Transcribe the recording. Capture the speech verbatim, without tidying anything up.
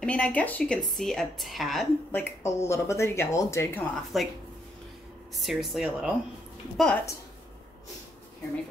I mean, I guess you can see a tad, like a little bit of the yellow did come off, like seriously a little, but here, let me